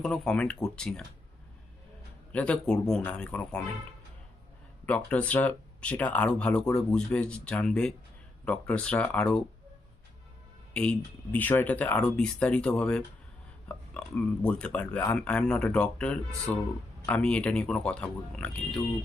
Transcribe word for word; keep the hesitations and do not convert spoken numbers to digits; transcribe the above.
কোনো কমেন্ট করছি না, এটাতে করবও না আমি কোনো কমেন্ট। ডক্টরসরা সেটা আরও ভালো করে বুঝবে, জানবে। ডক্টরসরা আরও এই বিষয়টাতে আরও বিস্তারিতভাবে বলতে পারবে। I am not a doctor, so আমি এটা নিয়ে কোনো কথা বলবো না, কিন্তু।